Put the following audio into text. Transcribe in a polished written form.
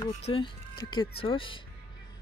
Złoty, takie coś.